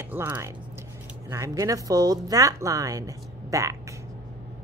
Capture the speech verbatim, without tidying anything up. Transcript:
Line. And I'm gonna fold that line back.